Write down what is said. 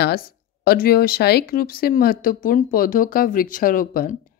और व्यावसायिक रूप से महत्वपूर्ण पौधों का वृक्षारोपण।